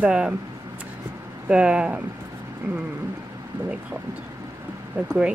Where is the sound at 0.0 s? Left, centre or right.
Centre.